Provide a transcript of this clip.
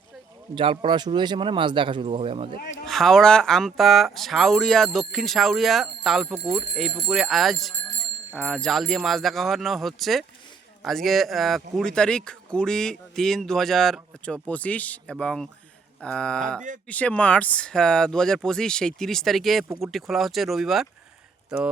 জাল পড়া শুরু হয়েছে, মানে মাছ দেখা শুরু হবে আমাদের। হাওড়া আমতা সাউরিয়া, দক্ষিণ সাউরিয়া তালপুকুর, এই পুকুরে আজ জাল দিয়ে মাছ দেখা হচ্ছে। আজকে 20 তারিখ, 20/3/2025 এবং 30শে মার্চ 2025, সেই 30 তারিখে পুকুরটি খোলা হচ্ছে রবিবার। তো।